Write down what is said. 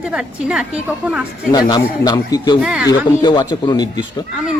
পারছি না কে কখন আসছে না, নাম কি কেউ হ্যাঁ, এরকম কেউ আছে কোনো নির্দিষ্ট? আমি।